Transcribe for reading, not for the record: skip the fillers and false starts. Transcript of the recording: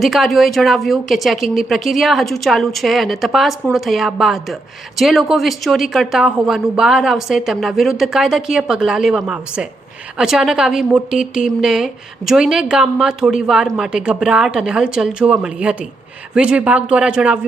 અધિકારીઓએ જણાવ્યું કે ચેકિંગની પ્રક્રિયા હજુ ચાલુ છે અને તપાસ પૂર્ણ થયા બાદ જે લોકો વીજ ચોરી કરતા હોવાનું બહાર આવશે તેમના વિરુદ્ધ કાયદાકીય પગલાં લેવામાં આવશે. અચાનક આવી મોટી ટીમને જોઈને ગામમાં થોડી વાર માટે ગભરાટ અને હલચલ જોવા મળી હતી. વીજ વિભાગ દ્વારા જણાવ્યું.